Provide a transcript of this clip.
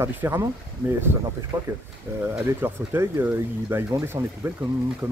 Différemment, mais ça n'empêche pas qu'avec leur fauteuil, ils vont descendre les poubelles comme